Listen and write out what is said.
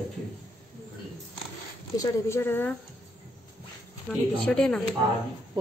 পিছনে পিছনে না, মানে পিছনে না।